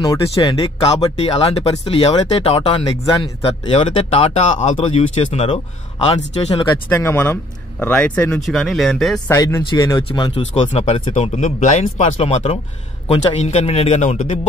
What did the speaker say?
Notice చేయండి. కాబట్టి అలాంటి పరిస్థితులు ఎవరైతే టాటా నెక్సాన్, ఎవరైతే టాటా ఆల్ట్రోజ్ యూజ్ చేస్తున్నారో అలాంటి సిచ్యువేషన్లో ఖచ్చితంగా మనం రైట్ సైడ్ నుంచి కానీ లేదంటే సైడ్ నుంచి కానీ వచ్చి మనం చూసుకోవాల్సిన పరిస్థితి ఉంటుంది. బ్లైండ్ స్పాట్స్లో మాత్రం కొంచెం ఇన్కన్వీనియంట్గానే ఉంటుంది.